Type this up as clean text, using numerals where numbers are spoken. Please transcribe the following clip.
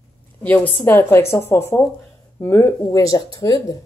Il y a aussi dans la collection Fonfon, Meu ou est Gertrude.